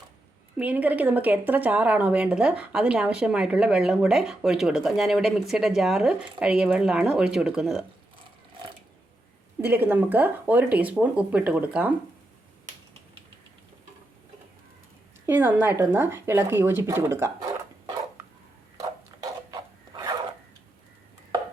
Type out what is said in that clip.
മീൻ കറിക്ക് നമുക്ക് എത്ര ചാറാണോ വേണ്ടത് അതിനാവശ്യമായിട്ടുള്ള വെള്ളം കൂടെ ഒഴിച്ചു കൊടുക്കുക. ഞാനിവിടെ മിക്സിയുടെ ജാറ് കഴുകിയ വെള്ളമാണ് ഒഴിച്ചു കൊടുക്കുന്നത്. ഇതിലേക്ക് നമുക്ക് 1 ടീസ്പൂൺ ഉപ്പിട്ട് കൊടുക്കാം. ഇനി നന്നായിട്ടൊന്ന് ഇളക്കി യോജിപ്പിച്ച് കൊടുക്കാം.